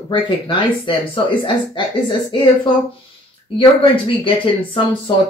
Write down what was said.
recognize them. So it's as if you're going to be getting some sort